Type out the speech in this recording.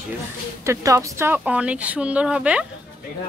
এটা টপসটা অনেক সুন্দর হবে।